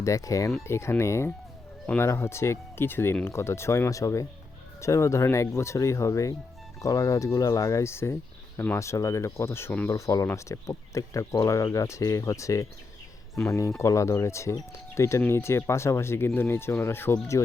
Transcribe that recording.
দেখেন এখানে ওনারা হচ্ছে কিছুদিন, কত 6 মাস হবে, 6 মাস ধরেন এক বছরই হবে, কলা গাছগুলো লাগাইছে। মাশাআল্লাহ দিলে কত সুন্দর ফলন আসছে। প্রত্যেকটা কলা গাছে হচ্ছে মানে কলা ধরেছে। তো এটার নিচে পাশাপাশি কিন্তু নিচে ওনারা সবজিও।